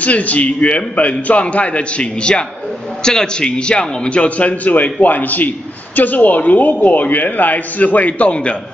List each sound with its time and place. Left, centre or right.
0.0 s a man's voice: left